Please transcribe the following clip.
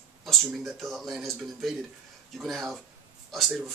Assuming that the land has been invaded, you're going to have a state of